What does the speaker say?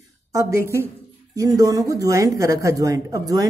अब देखिए इन दोनों को ज्वाइंट कर रखा, ज्वाइंट। अब ज्वाइंट।